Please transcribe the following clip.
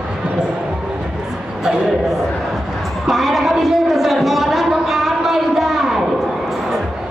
ไปเลย ไปนะครับพี่เชษประเสริฐพรนะน้องอาร์ตไม่ได้